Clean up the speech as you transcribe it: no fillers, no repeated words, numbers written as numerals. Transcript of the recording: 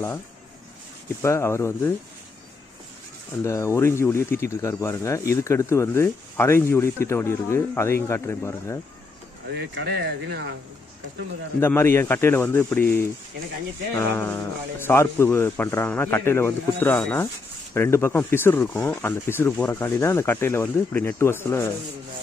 இப்போ அவர் வந்து அந்த ஒரு இஞ்சி ஒளியை தீட்டிகிட்டு இருக்காரு பாருங்கள். இதுக்கடுத்து வந்து அரை இஞ்சி ஒளியை தீட்ட வேண்டியிருக்கு, அதையும் காட்டுறேன் பாருங்கள். இந்த மாதிரி என் கட்டையில் வந்து இப்படி ஷார்ப்பு பண்ணுறாங்கன்னா, கட்டையில் வந்து குத்துறாங்கன்னா ரெண்டு பக்கம் பிசுறு இருக்கும். அந்த பிசுறு போகிறக்காண்டி தான் அந்த கட்டையில் வந்து இப்படி நெட்டு வசத்தில்.